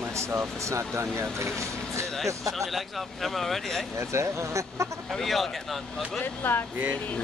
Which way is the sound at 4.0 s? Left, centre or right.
Right.